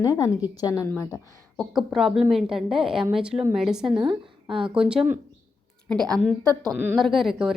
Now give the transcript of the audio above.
తనకి ఇచ్చాను అనమాట. ఒక్క ప్రాబ్లం ఏంటంటే ఎంహెచ్లో మెడిసిన్ కొంచెం అంటే అంత తొందరగా రికవరీ.